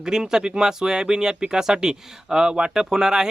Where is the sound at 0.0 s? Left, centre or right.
Centre.